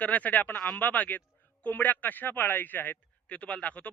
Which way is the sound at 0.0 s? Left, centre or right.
Left.